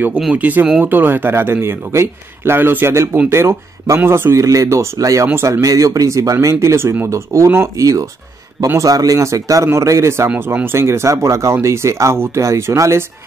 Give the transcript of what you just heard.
Yo con muchísimo gusto los estaré atendiendo, ¿ok? La velocidad del puntero, vamos a subirle 2. La llevamos al medio principalmente y le subimos 2, 1 y 2. Vamos a darle en aceptar, nos regresamos, vamos a ingresar por acá donde dice ajustes adicionales.